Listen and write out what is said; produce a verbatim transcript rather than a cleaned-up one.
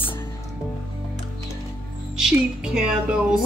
Cheap candles.